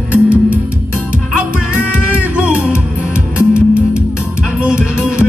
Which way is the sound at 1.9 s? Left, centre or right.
Centre.